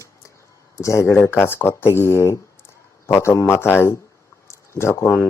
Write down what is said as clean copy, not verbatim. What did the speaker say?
জায়গাটার কাজ করতে গিয়ে প্রথম মাথায় যখন।